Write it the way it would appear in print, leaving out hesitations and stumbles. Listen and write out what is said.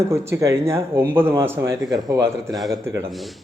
കൊച്ച് കഴിഞ്ഞ 9 മാസമായിട്ട് ഗർഭപാത്രത്തിനകത്ത് കിടന്നത്.